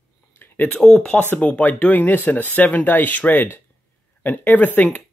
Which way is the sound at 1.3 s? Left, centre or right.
Left.